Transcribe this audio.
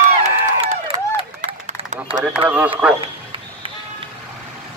నీ చరిత్ర చూసుకో.